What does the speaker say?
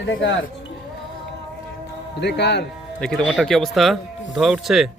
এটা কার? এটা কার? দেখি তোমারটা কি অবস্থা, ধোয়া উঠছে?